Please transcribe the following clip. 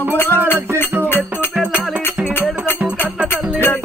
రక్షించు. ఎత్తు బెల్లాలి ఇచ్చి వేడుదము కన్న తల్లి.